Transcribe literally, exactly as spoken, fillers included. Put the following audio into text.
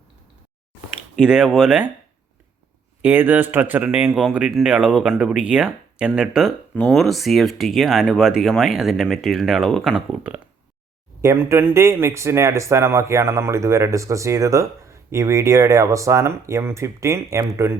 ഇതേപോലെ ഏത് സ്ട്രക്ചറിന്റെയും കോൺക്രീറ്റിന്റെ അളവ് കണ്ടുപിടിക്കുക. എന്നിട്ട് നൂറ് C F tick ആനുപാതികമായി അതിന്റെ മെറ്റീരിയലിന്റെ അളവ് കണക്ക് കൂട്ടുക. എം ട്വൻറ്റി മിക്സിനെ അടിസ്ഥാനമാക്കിയാണ് നമ്മൾ ഇതുവരെ ഡിസ്കസ് ചെയ്തത്. ഈ വീഡിയോയുടെ അവസാനം M fifteen, M twenty.